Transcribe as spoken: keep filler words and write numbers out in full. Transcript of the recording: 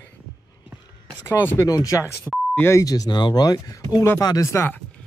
This car's been on jacks for ages now, right? All I've had is that.